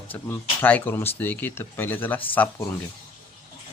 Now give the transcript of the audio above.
तर आपण फ्राय करू मस्तपैकी. तर पहिले त्याला साफ करून घेऊ.